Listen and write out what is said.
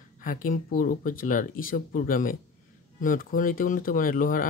হাকিমপুর উপজেলার ইসবপুর গ্রামে। নোট: খনিতে উন্নত মানের লোহার।